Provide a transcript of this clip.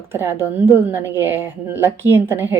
ಹೋಗ್ತಾರೆ. ಅದೊಂದು ನನಗೆ ಲಕ್ಕಿ ಅಂತಲೇ.